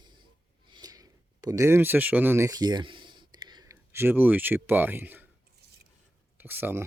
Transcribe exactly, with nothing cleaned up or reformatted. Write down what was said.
Подивимося, що на них є. Жируючий пагін. Так само.